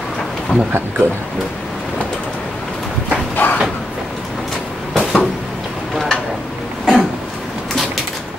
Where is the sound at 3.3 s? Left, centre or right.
Left.